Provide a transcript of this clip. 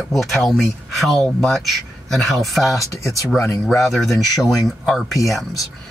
Will tell me how much and how fast it's running rather than showing RPMs.